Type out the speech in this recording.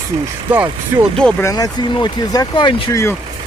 Суш. Так, все, добре, на цій ноті заканчую.